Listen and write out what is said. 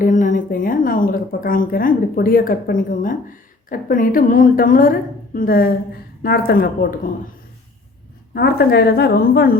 அப்படின்னு நினைப்பீங்க. நான் உங்களுக்கு இப்போ காமிக்கிறேன். இப்படி பொடியாக கட் பண்ணிக்கோங்க. கட் பண்ணிக்கிட்டு 3 டம்ளர் இந்த நார்த்தங்காய் போட்டுக்கோங்க. நார்த்தங்காயில் தான் ரொம்ப